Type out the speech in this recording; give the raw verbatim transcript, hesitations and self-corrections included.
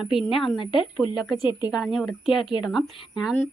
പിന്നെ എന്നിട്ട് പുല്ലൊക്കെ ചെത്തി കളഞ്ഞ് വൃത്തിയാക്കിയിടണം. ഞാൻ.